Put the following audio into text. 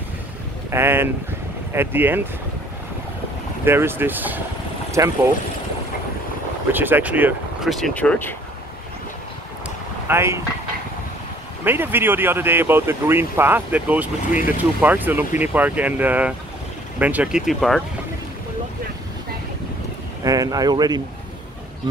And at the end, there is this temple, which is actually a Christian church. I made a video the other day about the green path that goes between the two parks, the Lumpini Park and the Benjakitti Park. And I already